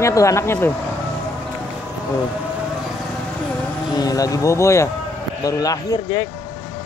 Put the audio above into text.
Tuh anaknya tuh. Tuh. Nih lagi bobo ya. Baru lahir, Jack.